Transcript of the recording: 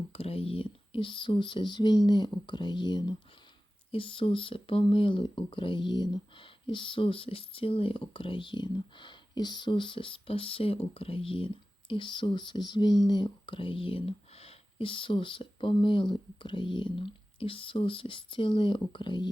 Україну. Ісусе, звільни Україну. Ісусе, помилуй Україну. Ісусе, зціли Україну. Ісусе, спаси Україну. Ісусе, звільни Україну. Ісусе, помилуй Україну. Ісусе, зціли Україну.